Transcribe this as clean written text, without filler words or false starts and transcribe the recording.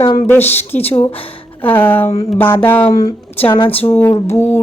বেশ কিছু বাদাম, চানাচুর, বুট।